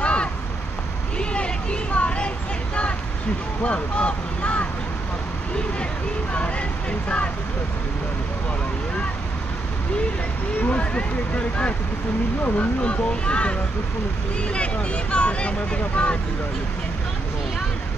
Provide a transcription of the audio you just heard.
Directiva respectați! Și școală, Directiva respectați! 6 milioane școala ei. Plus că fiecare carte câte 1 milion, 1.200.000 la telefonul Directiva cred că am mai băgat pe 8 milioane. Socială.